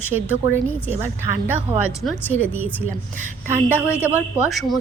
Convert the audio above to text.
সেদ্ধ করে নিয়েছি। এবার ঠান্ডা হওয়ার জন্য ছেড়ে দিয়েছিলাম। ঠান্ডা হয়ে যাওয়ার পর সমস্ত।